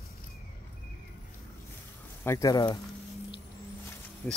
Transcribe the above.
Like that, this